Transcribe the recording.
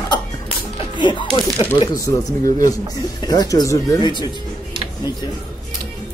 Bakın suratını görüyorsunuz. Kaç, özür dilerim? 3-3. 2.